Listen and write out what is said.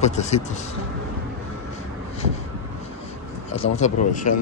Puestecitos. Estamos aprovechando.